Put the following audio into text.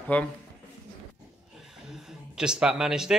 On. Just about managed it.